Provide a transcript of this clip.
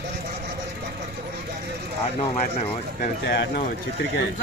आडनाव माहीत नाही हो त्यांचे, आडनाव चित्रिके आहे.